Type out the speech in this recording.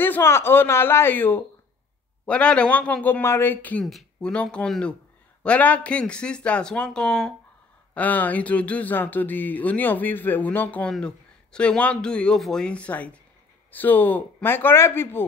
Dis one oh na lie o. Whether dem wan come go marry king, we no come know. Whether king sisters wan come introduce am to di Ooni of Ife, we no come know. So e wan do e own for inside. So my correct pipo.